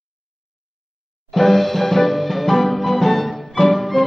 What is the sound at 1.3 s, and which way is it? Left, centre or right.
Music, centre.